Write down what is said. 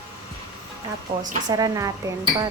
Tapos, isara natin para